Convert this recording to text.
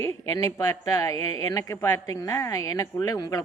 என்னை பார்த்தா எனக்கு பார்த்தீங்கன்னா எனக்குள்ளே உங்களை.